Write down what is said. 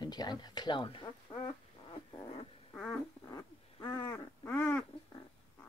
Könnt ihr einer klauen.